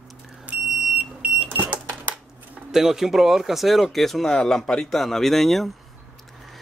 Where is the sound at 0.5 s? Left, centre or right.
Right.